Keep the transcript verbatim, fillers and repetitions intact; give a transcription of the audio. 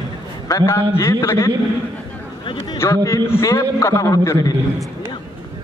मेनखान जीत लगी ज्योति सेव करना बहुत जरूरी।